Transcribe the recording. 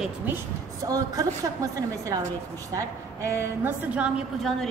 Öğretmiş. O kalıp çakmasını mesela öğretmişler. Nasıl cami yapılacağını.